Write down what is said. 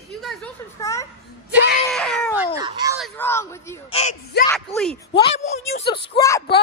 You guys don't subscribe? Damn! What the hell is wrong with you? Exactly! Why won't you subscribe, bro?